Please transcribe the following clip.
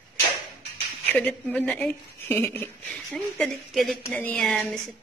Kulit mo na eh. Ang kulit-kulit na niya, Miss.